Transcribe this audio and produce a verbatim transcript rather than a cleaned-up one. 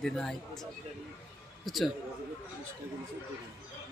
রাত, বুঝছো?